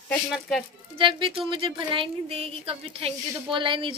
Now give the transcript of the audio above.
Touch मत कर। जब भी तू मुझे भलाई नहीं देगी कभी thank you तो बोला ही नहीं।